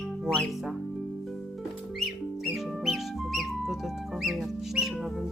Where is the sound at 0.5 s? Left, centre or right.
Centre.